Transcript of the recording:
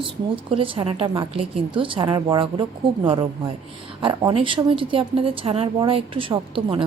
Smooth করে ছানাটা মাখলে কিন্তু ছানার বড়াগুলো খুব নরম হয়। আর অনেক সময় যদি আপনাদের ছানার বড়া একটু শক্ত মনে